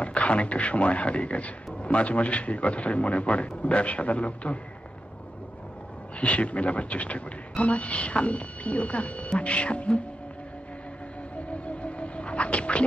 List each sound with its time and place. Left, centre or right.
0.0 s a man's voice: left
6.1 s a man's voice: left
11.3 s music: left